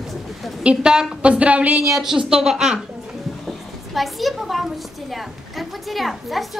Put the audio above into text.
Итак, поздравления от 6 А. Спасибо вам, учителя, как матерям, за все.